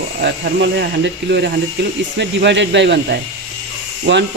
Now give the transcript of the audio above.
Thermal है 100 kilo है 100 kilo, इसमें डिवाइडेड बाय बनता है। 1.